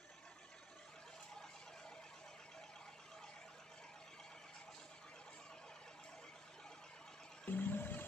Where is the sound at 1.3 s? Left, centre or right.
Centre.